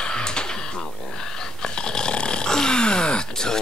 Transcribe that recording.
A, to.